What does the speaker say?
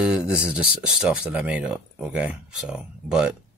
This is just stuff that I made up, okay? So, but.